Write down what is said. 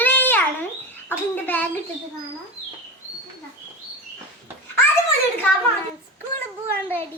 ആണ്. അപ്പൊ എന്റെ ബാഗ് ഇട്ടിട്ട് കാണാം. ആദ്യം മുതൽ എടുക്കാം. സ്കൂളിൽ പോകാൻ റെഡി.